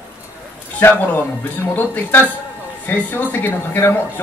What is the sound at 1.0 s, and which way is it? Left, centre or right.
A woman's voice, left.